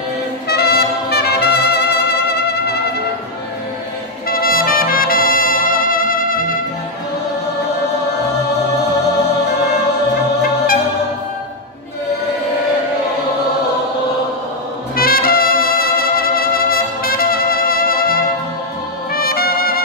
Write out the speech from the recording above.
(no speech)